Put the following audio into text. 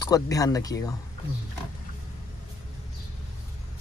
इसको ध्यान रखिएगा।